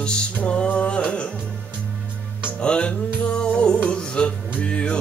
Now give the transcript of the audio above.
A smile, I know that we'll.